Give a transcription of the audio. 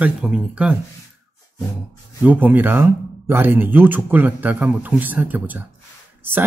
범위니까 요 범위랑 요 아래 있는 요 조건을 갖다가 한번 동시에 생각해보자.